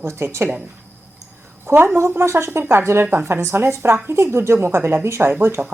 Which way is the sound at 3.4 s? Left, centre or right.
Right.